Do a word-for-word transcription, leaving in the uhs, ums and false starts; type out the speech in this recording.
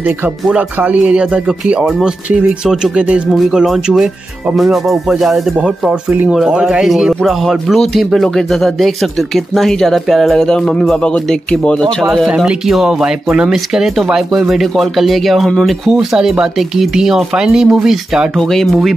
देखा पूरा खाली एरिया था क्योंकि almost three weeks हो चुके थे इस मूवी को लॉन्च हुए और मम्मी पापा ऊपर जा रहे थे, बहुत प्राउड फीलिंग हो रहा था। और गाइस ये पूरा hall blue theme पे लोकेटेड था, देख सकते हो कितना ही ज्यादा प्यारा लगा था। मम्मी पापा को देख के बहुत अच्छा लगा। फैमिली की और वाइफ को ना मिस करे तो वाइफ को वीडियो कॉल कर लिया गया और हम लोगों ने खूब सारी बातें की थी और finally movie start हो गई। मूवी।